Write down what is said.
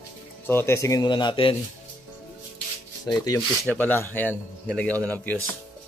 So testingin muna natin. So ito yung fuse niya pala. Ayan, nilagyan ko na ng fuse.